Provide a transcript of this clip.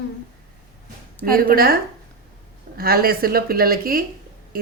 మీరు కూడా హాలిడేస్లో పిల్లలకి.